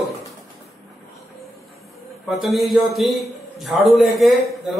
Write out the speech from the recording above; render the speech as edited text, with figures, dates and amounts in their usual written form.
पत्नी जो थी झाड़ू लेके।